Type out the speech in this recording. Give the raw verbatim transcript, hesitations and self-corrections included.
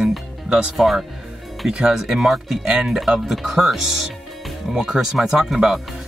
Thus far, because it marked the end of the curse. And what curse am I talking about?